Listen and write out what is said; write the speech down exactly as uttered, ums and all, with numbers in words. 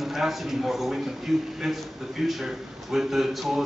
The past anymore, but we can fix the future with the tools.